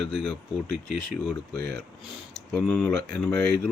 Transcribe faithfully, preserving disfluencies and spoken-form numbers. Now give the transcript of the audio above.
అభ్యర్థిగా పోటీ చేసి ఓడిపోయారు. పంతొమ్మిది వందల ఎనభై ఐదులో.